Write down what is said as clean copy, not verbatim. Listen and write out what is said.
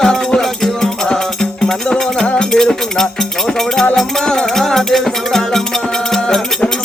భూలక్ష్మమ్మ మందలోన మేలుకున్న సౌడాలమ్మ దేవి సౌడాలమ్మ.